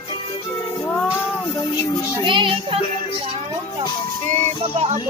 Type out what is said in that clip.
Wow, galing. Eh, 800 lang. Huwag naman. Eh, mag-aabot.